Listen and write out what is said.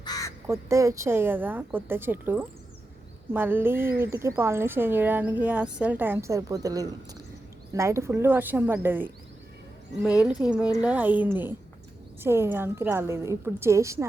కొత్తవి వచ్చాయి కదా కొత్త చెట్లు, మళ్ళీ వీటికి పాలినేషన్ చేయడానికి అస్సలు టైం సరిపోతలేదు. నైట్ ఫుల్ వర్షం పడ్డది, మేల్ ఫీమేల్ అయ్యింది, చేయడానికి రాలేదు. ఇప్పుడు చేసిన.